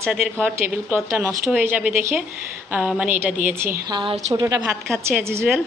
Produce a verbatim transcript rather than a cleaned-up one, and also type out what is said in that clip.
বাচ্চাদের ঘর টেবিল ক্লথটা নষ্ট হয়ে যাবে দেখে মানে এটা দিয়েছি। আর ছোটোটা ভাত খাচ্ছে অ্যাজ ইউজুয়াল।